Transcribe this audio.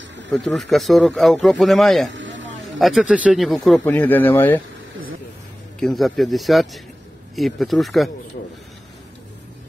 Петрушка 40, а укропу немає? А що це сьогодні укропу ніде немає? Кінза 50 і петрушка.